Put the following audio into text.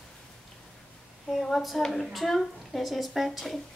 Hey, what's up YouTube? This is Betty.